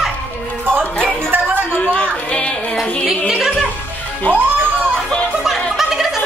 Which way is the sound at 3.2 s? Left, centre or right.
Centre.